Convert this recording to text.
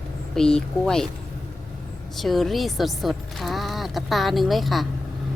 ปลีกล้วย เชอรี่สดๆค่ะ กระตาหนึ่งเลยค่ะ